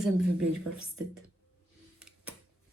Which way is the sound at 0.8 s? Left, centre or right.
Right.